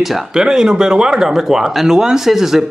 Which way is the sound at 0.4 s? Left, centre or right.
Centre.